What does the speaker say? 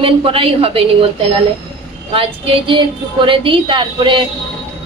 করাই হবে নি বলতে গেলে। আজকে যে একটু করে দিই, তারপরে।